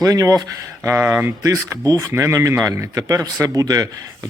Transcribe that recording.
Заклинював, тиск був не номінальний. Тепер все буде.